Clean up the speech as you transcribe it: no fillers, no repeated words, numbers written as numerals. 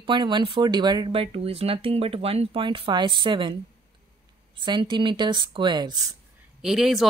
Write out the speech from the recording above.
3.14 divided by 2 is nothing but 1.57 centimeter squares. Area is